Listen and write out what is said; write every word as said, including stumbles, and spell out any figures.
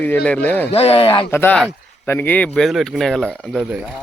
చేయలేరులే తాత, దానికి బేదులు పెట్టుకునే గల అదే అదే.